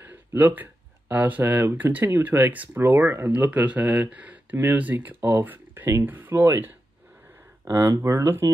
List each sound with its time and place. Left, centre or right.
0.0 s speech: right
2.8 s speech: right
3.3 s speech: right
7.6 s speech: right
7.9 s speech: right